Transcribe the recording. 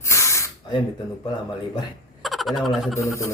Ayan, may tunog pala. Mali pa rin. Kailangan wala siyang tunog-tunog.